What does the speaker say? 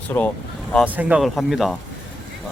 것으로 생각을 합니다.